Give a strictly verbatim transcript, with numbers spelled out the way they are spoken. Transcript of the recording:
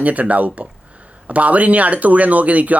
പറഞ്ഞിട്ടുണ്ടാവും ഇപ്പം. അപ്പോൾ അവരിനി അടുത്ത ഊഴം നോക്കി നിൽക്കുക.